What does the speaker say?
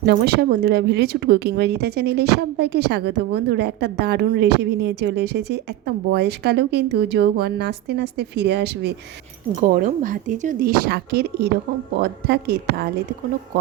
নমস্কার বন্ধুরা, village food cooking by Rita চ্যানেলে সবাইকে স্বাগত। বন্ধুরা, একটা দারুণ রেসিপি নিয়ে চলে এসেছি। একদম বয়সকালেও কিন্তু যৌবন নাচতে নাচতে ফিরে আসবে। গরম ভাতে যদি শাকের এরকম পদ থাকে তাহলে তো কোনো